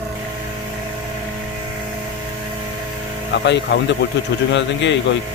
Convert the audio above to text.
아까 이 가운데 볼트 조정하던 게 이거.